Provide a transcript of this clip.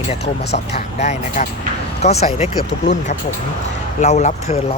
เนี่ยโทรมาสอบถามได้นะครับ ก็ใส่ได้เกือบทุกรุ่นครับผม เรารับ turn ล้อ